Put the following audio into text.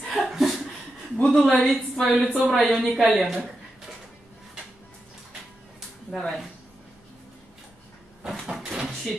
Буду ловить твое лицо в районе коленок. Давай.